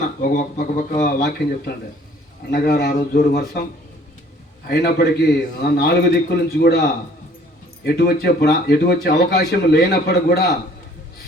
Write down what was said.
ఒక పక్క పక్క వాక్యం చెప్తాండే అన్నగారు ఆ రోజు జోరు వర్షం అయినప్పటికీ నాలుగు దిక్కుల నుంచి కూడా ఎటు వచ్చే అవకాశం లేనప్పటికి కూడా.